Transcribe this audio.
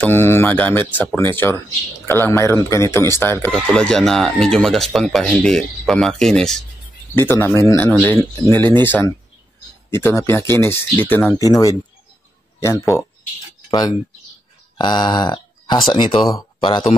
Itong mga gamit sa furniture. Kalang mayroon ganitong style katulad dyan na medyo magaspang pa, hindi pa makinis. Dito namin nilinisan. Dito na pinakinis, dito na tinuwid. Yan po. Pag hasa nito para.